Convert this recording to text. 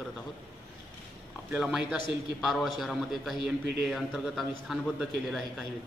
करत आहोत. आपल्याला माहीत असेल की पारोळा शहरामध्ये काही MPDA अंतर्गत आम्ही स्थानबद्ध केलेलं आहे काही व्यक्ती.